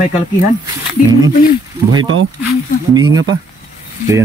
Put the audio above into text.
May kalakihan. Di, buhay pa yan. Buhay pa oh. Humihinga pa.